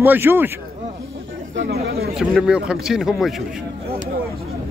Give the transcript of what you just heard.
هما جوج 850، هما جوج.